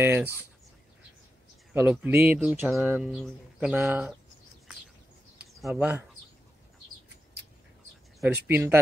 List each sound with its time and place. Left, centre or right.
0.0 s speech: centre
1.7 s speech: centre
5.7 s speech: centre
8.5 s speech: centre